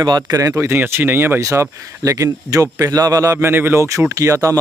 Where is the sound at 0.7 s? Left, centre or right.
Right.